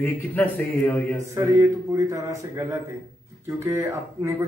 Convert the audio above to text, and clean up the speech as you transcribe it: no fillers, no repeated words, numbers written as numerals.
ये कितना सही है और यह सर, ये तो पूरी तरह से गलत है, क्योंकि अपने को।